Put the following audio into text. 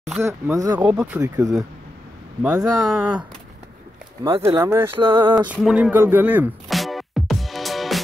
מה זה הרובוטריק הזה? מה זה? למה יש לה 80 גלגלים?